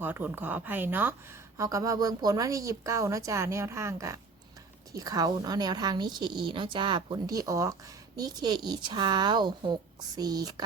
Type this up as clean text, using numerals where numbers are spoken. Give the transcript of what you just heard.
ขอโทษขออภัยเนาะเอากลับมาเบิ่งผลวันที่29เนาะจ้าแนวทางกะ ที่เขาเนาะแนวทางนี้เคอีเนาะจ้าผลที่ออกนี่เคอีเช้า6 4